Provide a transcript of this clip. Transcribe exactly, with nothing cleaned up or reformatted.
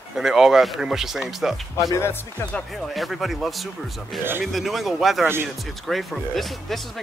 And they all got pretty much the same stuff. I mean, that's because up here, like, everybody loves Subarus up here. Yeah. I mean, the New England weather, I mean, it's it's great for them. Yeah. This is, this has been